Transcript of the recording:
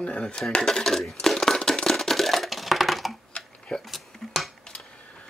And a tank at 3. Hit.